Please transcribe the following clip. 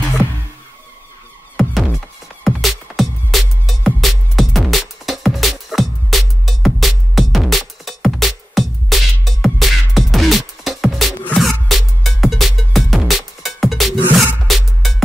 (no speech)